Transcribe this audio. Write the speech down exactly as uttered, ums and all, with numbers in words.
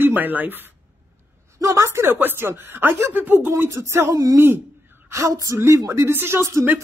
Live my life? No, I'm asking a question. Are you people going to tell me how to live, the decisions to make?